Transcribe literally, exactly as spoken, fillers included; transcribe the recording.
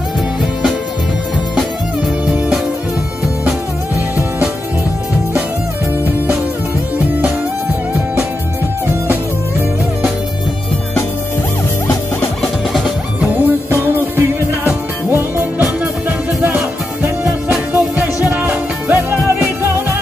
Come sono si vedrà, uomo, donna senza età, senza sesso crescerà, per la vita una.